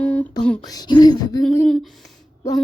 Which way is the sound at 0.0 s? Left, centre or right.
Centre.